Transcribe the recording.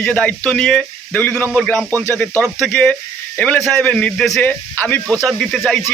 নিজে দায়িত্ব নিয়ে দেউলি 2 নম্বর গ্রাম পঞ্চায়েতের তরফ থেকে এমএলএ সাহেবের নির্দেশে আমি প্রচার দিতে চাইছি।